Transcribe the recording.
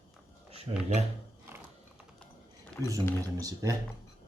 Şöyle üzümlerimizi de.